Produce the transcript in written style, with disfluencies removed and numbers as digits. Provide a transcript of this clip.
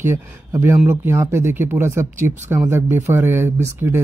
अभी हम लोग यहाँ पे देखिए पूरा सब चिप्स का मतलब बेफर है, बिस्किट है।